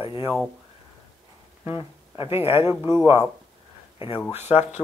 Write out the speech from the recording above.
You know, I think it either blew up and it was sucked.